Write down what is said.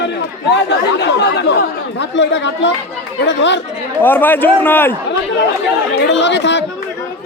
ঘাটলো, এটা ঘাটলো, এটা ধর। ওর ভাই জোর নাই। এটা লগে থাক।